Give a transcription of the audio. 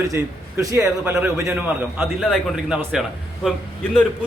ചെയ്യും. കൃഷിയായിരുന്നു പലരുടെയും ഉപജീവനമാർഗം, അതില്ലാതായിക്കൊണ്ടിരിക്കുന്ന അവസ്ഥയാണ്. അപ്പം ഇന്നൊരു